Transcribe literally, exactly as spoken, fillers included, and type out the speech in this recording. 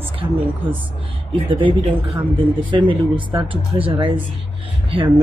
Coming, because if the baby don't come, then the family will start to pressurize her.